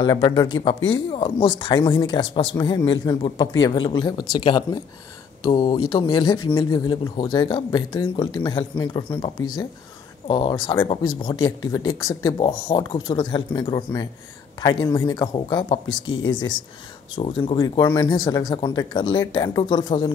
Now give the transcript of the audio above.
Labrador की puppy almost 2.5 महीने के आसपास में है। Male female both puppy available है बच्चे के हाथ में। तो ये तो मेल है, फीमेल भी अवेलेबल हो जाएगा। बेहतरीन क्वालिटी में हेल्थ में ग्रोथ में पपीज़ है और सारे पपीज़ बहुत ही एक्टिव है। देख सकते हैं बहुत खूबसूरत हेल्थ में ग्रोथ में 2.5-3 महीने का होगा पपीज़ की एजेस। सो जिनको भी रिक्वायरमेंट है सेलर के साथ कॉन्टैक्ट कर ले। 10 to 12,000।